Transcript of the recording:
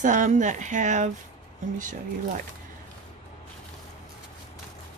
Some that have, let me show you, like